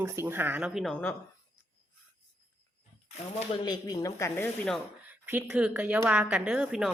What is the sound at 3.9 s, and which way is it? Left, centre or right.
Speech, left.